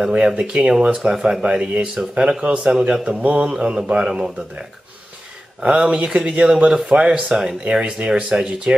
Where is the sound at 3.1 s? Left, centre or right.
Right.